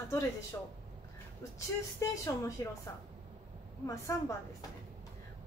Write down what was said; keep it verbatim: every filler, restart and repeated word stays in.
どれでしょう。宇宙ステーションの広さ、まあ、さんばんですね。